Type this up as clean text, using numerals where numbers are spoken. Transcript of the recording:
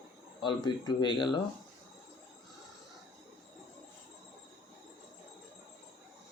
অল্প একটু হয়ে গেল।